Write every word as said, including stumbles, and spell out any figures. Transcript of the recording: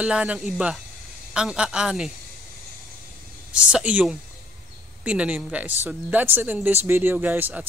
Wala nang iba ang aani sa iyong tinanim, guys. So that's it in this video, guys. At